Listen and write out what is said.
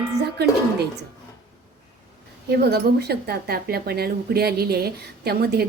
झाकण ठेवून द्यायचं. हे बघा, बघू शकता आता आपल्या पाण्याला उकडी आलेली आहे. त्यामध्ये.